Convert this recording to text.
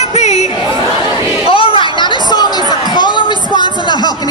Be. All right, now this song is a call and response and a hook. And